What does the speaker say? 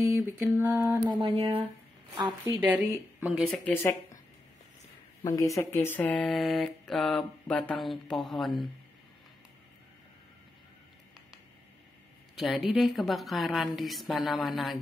Bikinlah namanya api dari menggesek-gesek batang pohon. Jadi deh kebakaran di mana-mana.